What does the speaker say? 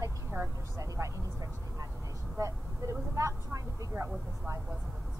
A character study by any stretch of the imagination, but it was about trying to figure out what this life was and what this